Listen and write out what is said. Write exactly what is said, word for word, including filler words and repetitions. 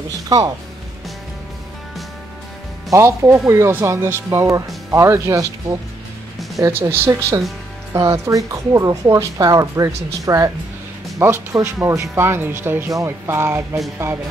Give us a call. All four wheels on this mower are adjustable. It's a six and uh, three quarter horsepower Briggs and Stratton. Most push mowers you find these days are only five, maybe five and a